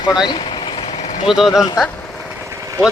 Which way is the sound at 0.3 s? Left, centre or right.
Left.